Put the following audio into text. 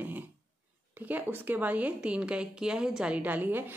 हैं, ठीक है। उसके बाद ये 3 का 1 किया है, जाली डाली है।